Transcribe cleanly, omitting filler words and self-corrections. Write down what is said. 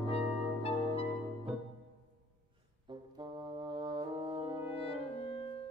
(no speech)